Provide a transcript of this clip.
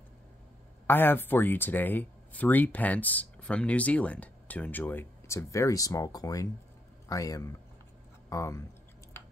I have for you today 3 pence from New Zealand to enjoy. It's a very small coin. I am